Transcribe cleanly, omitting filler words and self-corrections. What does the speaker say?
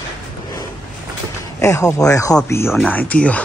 E, ovo je hobi onaj dio.